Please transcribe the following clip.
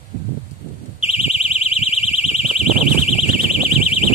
(no speech)